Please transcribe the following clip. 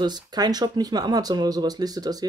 Das ist kein Shop, nicht mal Amazon oder sowas listet das hier.